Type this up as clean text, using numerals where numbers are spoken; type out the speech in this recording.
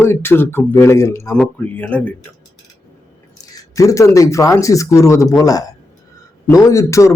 நோயுற்றிருக்கும் வேளையில் நமக்குள் எழ வேண்டும். திருத்தந்தை பிரான்சிஸ் கூறுவது போல, நோயுற்றோர்